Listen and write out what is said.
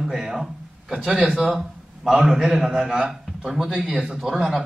거예요. 그러니까 절에서 마을로 내려가다가 돌무더기에서 돌을 하나.